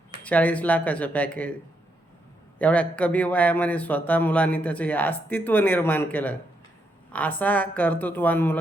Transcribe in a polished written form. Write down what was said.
40 लाखाचं पॅकेज. एवढ्या कमी वयामध्ये स्वतः मुलांनी त्याचं हे अस्तित्व निर्माण केलं. असा कर्तृत्ववान मुलगा.